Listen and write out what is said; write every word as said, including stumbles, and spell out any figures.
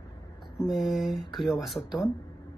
꿈에 그려왔었던.